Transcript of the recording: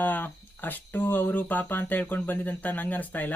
ಅಷ್ಟು ಅವರು ಪಾಪ ಅಂತ ಹೇಳ್ಕೊಂಡು ಬಂದಿದಂತ ನಂಗೆ ಅನಿಸ್ತಾ ಇಲ್ಲ.